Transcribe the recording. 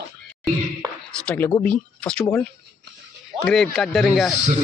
ஸ்ட்ரைக்கில் Gopi. First ball great கட்டருங்க.